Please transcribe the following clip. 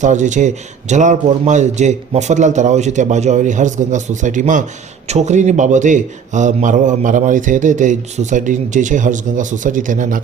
જે છે જલાલપોરમાં જે મફતલાલ તળાવ છે ત્યાં બાજુ આવેલી હર્ષગંગા સોસાયટીમાં છોકરીની બાબતે મારામારી થઈ હતી. તે સોસાયટી જે છે હર્ષગંગા સોસાયટી, તેના નાકા.